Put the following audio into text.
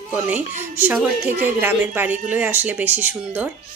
নেই। শহর থেকে গ্রামের বাড়িগুলোই আসলে বেশি সুন্দর।